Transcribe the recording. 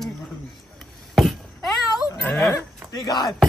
ती घाल.